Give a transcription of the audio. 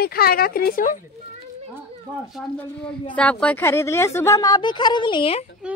खाएगा क्रिशु? सब कोई खरीद लिए। सुबह आप भी खरीद लिए?